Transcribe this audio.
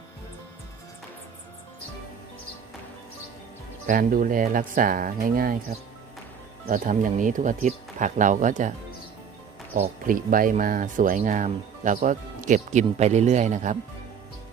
การดูแลรักษาง่ายๆครับ เราทำอย่างนี้ทุกอาทิตย์ผักเราก็จะ ออกผลิใบมาสวยงามเราก็เก็บกินไปเรื่อยๆนะครับ